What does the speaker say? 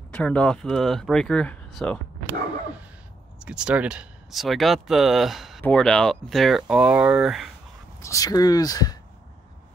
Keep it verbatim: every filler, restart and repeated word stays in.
Turned off the breaker, so let's get started. So I got the board out. There are screws.